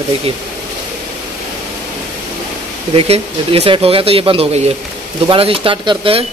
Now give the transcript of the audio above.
देखिए ये सेट हो गया तो ये बंद हो गई है। दोबारा से स्टार्ट करते हैं।